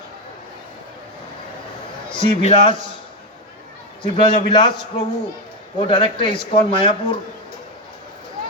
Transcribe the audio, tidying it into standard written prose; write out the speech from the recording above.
Sri Braja Vilas Prabhu, Co-Director ISKCON Mayapur.